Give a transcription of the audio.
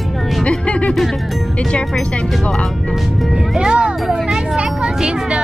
It's your first time to go out now? No, my second Since the